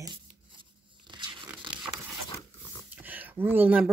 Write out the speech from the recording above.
Rule number